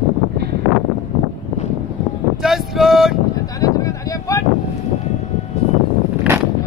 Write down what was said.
Just.